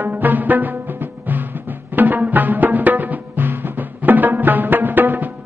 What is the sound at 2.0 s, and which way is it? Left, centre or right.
Music, right.